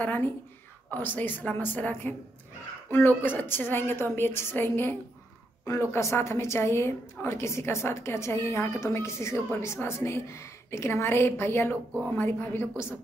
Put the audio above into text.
रानी और सही सलामत से रखें। उन लोग को अच्छे से रहेंगे तो हम भी अच्छे से रहेंगे। उन लोग का साथ हमें चाहिए और किसी का साथ क्या चाहिए। यहाँ के तो हमें किसी के ऊपर विश्वास नहीं, लेकिन हमारे भैया लोग को, हमारी भाभी लोग को सब।